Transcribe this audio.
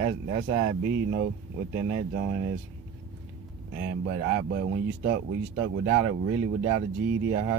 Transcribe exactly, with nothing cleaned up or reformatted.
That's that's how it be, you know, within that joint is. And but I but when you stuck when you stuck without it, really without a G E D or high.